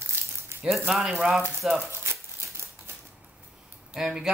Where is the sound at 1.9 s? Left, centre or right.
Right.